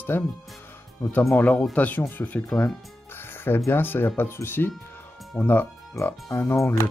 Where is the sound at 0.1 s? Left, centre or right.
Left.